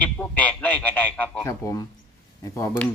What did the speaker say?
ลิปพิเศษเลยก็ได้ครับผม ครับผม ให้พ่อเบิ่ง